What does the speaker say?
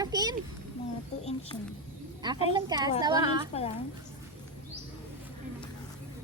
Akin. Mga 2 inch na. Akin man ka, sawa. 1 inch pa lang.